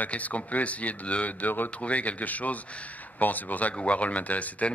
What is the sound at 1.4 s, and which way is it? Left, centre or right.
Speech, left.